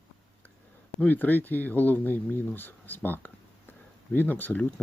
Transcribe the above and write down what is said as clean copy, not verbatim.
Ну і третій головний мінус – смак. Він абсолютно